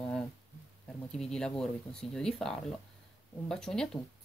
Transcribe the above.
per motivi di lavoro vi consiglio di farlo. Un bacione a tutti.